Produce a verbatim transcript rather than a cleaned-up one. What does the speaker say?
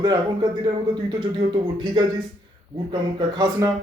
তোদের এখনকার দিনের মধ্যে তুই তো যদিও তবু ঠিক আছিস, গুটকা মুটকা খাস না।